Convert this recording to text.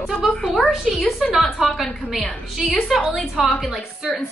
So before, she used to not talk on command. She used to only talk in like certain